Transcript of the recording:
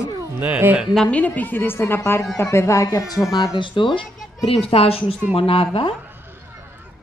Ναι. Να μην επιχειρήσετε να πάρετε τα παιδάκια από τις ομάδες τους πριν φτάσουν στη μονάδα.